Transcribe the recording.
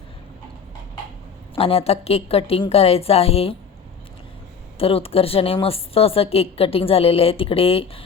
आणि आता cake cutting करायचं आहे. तर उत्कर्षाने मस्त असं केक कटिंग झालेलं आहे तिकडे.